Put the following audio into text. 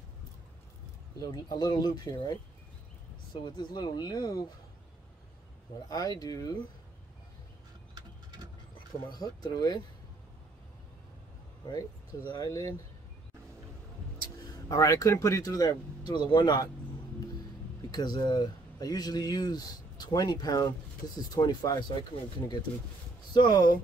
A little loop here, right? So with this little loop, what I do, put my hook through it, right, through the eyelid. All right, I couldn't put it through the one knot because I usually use 20 pound. This is 25, so I couldn't get through. So